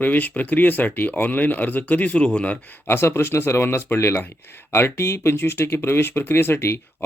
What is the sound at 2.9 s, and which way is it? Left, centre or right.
Speech, left.